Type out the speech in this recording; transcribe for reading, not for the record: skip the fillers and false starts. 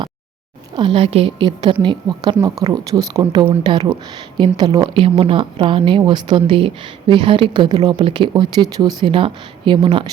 అలాగే ఇద్దరిని ఒకరినొకరు చూసుకుంటూ ఉంటారు. ఇంతలో యమున రానే వస్తుంది. విహారీ గది లోపలికి వచ్చి చూసిన యమున.